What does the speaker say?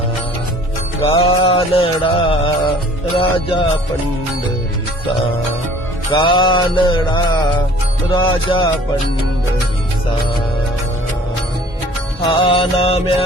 कानडा राजा पंढरीचा, कानडा राजा पंढरीचा. हा नाम्या.